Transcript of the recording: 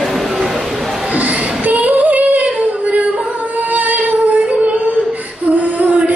തേനൂറുമാരൂരിൻ.